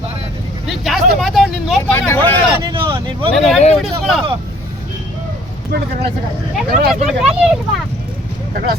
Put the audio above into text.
ನೀನ್ ಜಾಸ್ತಿ ಮಾತಾಡ್, ನೀನ್ ನೋಡ್ಕೊಂಡು ನೀನು. ಇಲ್ವಾ?